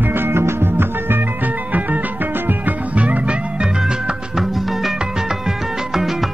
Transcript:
(no speech)